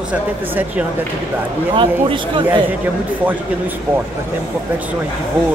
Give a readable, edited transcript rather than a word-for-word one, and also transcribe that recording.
77 anos de atividade. Por isso que e a gente é muito forte aqui no esporte. Nós temos competições de vôlei,